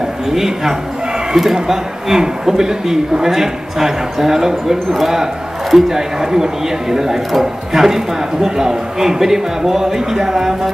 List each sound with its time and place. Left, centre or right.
0.3 s speech: centre
5.1 s a sound: centre
5.8 s speech: centre